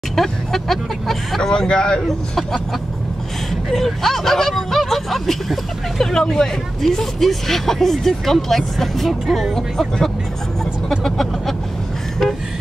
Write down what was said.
Come on, guys. Oh. Wrong way. This has the complex of a bull.